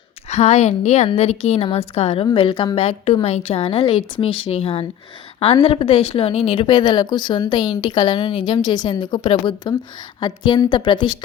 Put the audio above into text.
Hi అండి, అందరికీ నమస్కారం. Welcome back to my channel. It's me Srihan. ఆంధ్రప్రదేశ్లోని నిరుపేదలకు సొంత ఇంటి కలను నిజం చేసేందుకు ప్రభుత్వం అత్యంత.